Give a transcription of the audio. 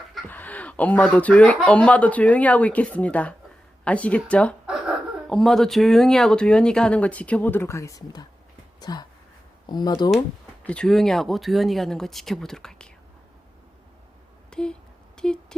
엄마도 조용히 하고 있겠습니다. 아시겠죠? 엄마도 조용히 하고 도현이가 하는 걸 지켜보도록 하겠습니다. 자, 엄마도 이제 조용히 하고 도현이가 하는 걸 지켜보도록 할게요. 티, 티, 티.